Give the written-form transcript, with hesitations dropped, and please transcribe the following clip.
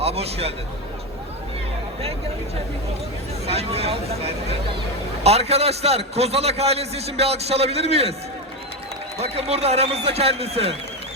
Abi hoş geldin. Arkadaşlar, Kozalak ailesi için bir alkış alabilir miyiz? Bakın burada aramızda kendisi.